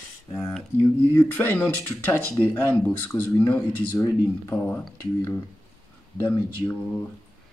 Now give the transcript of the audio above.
You try not to touch the iron box because we know it is already in power. It will damage your.